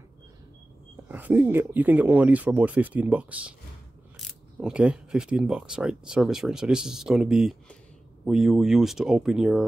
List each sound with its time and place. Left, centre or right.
1.0 s speech: centre